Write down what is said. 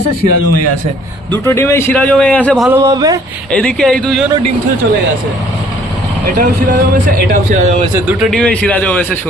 শিরা জমে গেছে, দুটো ডিমেই শিরা জমে গেছে ভালোভাবে। এদিকে এই দুজনও ডিম থুয়ে চলে গেছে। এটাও শিরা জমেছে, এটাও শিরা জমেছে, দুটো ডিমেই শিরা জমেছে।